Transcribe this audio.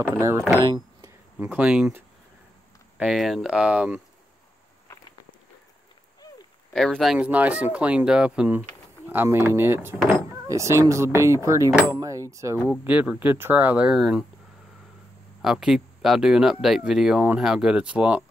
And everything and cleaned, and everything's nice and cleaned up, and I mean it seems to be pretty well made, so we'll give it a good try there, and I'll do an update video on how good it's